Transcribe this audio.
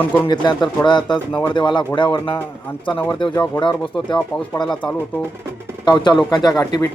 करून घेतल्यानंतर थोड्या वेळातच नवरदेवाला घोड्यावरनं, आमचा नवरदेव जेव्हा घोड्यावर बसतो तेव्हा पाऊस पडायला चालू होतो. गावच्या लोकांच्या गाठीबिटी.